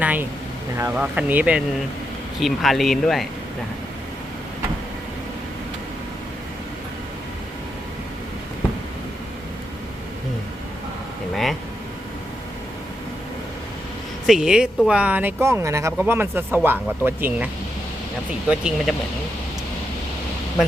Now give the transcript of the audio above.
ในนะครับว่าคันนี้เป็นครีมพาลีนด้วยนะฮะ นี่ เห็นไหม สีตัวในกล้องนะครับ ก็ว่ามันจะสว่างกว่าตัวจริงนะครับสีตัวจริงมันจะเหมือน